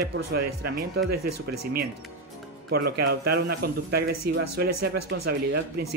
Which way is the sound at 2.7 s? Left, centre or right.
Right.